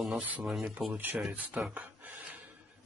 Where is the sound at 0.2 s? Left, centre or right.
Right.